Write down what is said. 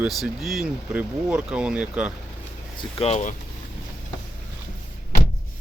Сидінь, приборка вон яка цікава.